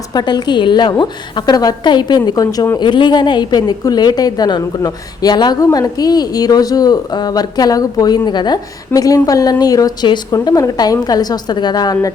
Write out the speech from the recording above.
హాస్పిటల్కి వెళ్ళాము. అక్కడ వర్క్ అయిపోయింది, కొంచెం ఎర్లీగానే అయిపోయింది, ఎక్కువ లేట్ అయిద్దని అనుకున్నాం. ఎలాగో మనకి ఈరోజు వర్క్ ఎలాగో పోయింది కదా, మిగిలిన పనులన్నీ ఈరోజు చేసుకుంటే మనకు టైం కలిసి వస్తుంది కదా అన్నట్టు.